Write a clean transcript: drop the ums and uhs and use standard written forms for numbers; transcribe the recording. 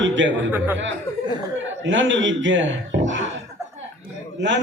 ವಿದ್ಯೆ ಗುರುಗಳೇ, ನನ್ನ ವಿದ್ಯೆ. ನಾನು.